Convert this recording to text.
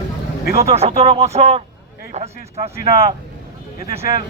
বিগত 17 বছর এই ফ্যাসিস্ট হাসিনা এদেশের।